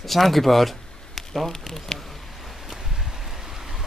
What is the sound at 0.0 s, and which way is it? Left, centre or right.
Speech, centre.